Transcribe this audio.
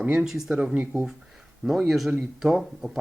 Pamięci sterowników. No jeżeli to